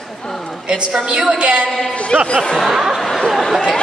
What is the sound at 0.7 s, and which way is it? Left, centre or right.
Speech, right.